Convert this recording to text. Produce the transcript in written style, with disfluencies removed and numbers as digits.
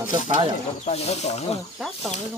Tab tom.